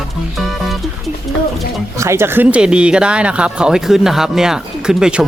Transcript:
ใครจะขึ้นเจดีย์ก็ได้นะครับ เขาให้ขึ้นนะครับ เนี่ยขึ้นไปชม